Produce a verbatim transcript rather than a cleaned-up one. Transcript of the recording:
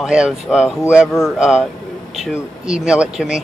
I'll have uh, whoever uh, to email it to me.